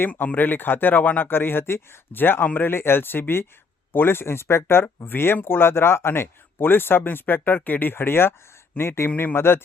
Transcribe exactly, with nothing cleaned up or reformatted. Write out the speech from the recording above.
Team Amreli ખાતે રવાના કરી હતી, જ્યાં Amreli L C B police inspector V M Koladara અને police sub inspector કેડી હડિયાની ટીમની મદદથી.